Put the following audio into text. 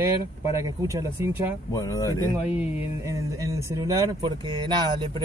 Leer para que escuchen los hinchas. Bueno, dale. Que tengo ahí en el celular, porque nada, le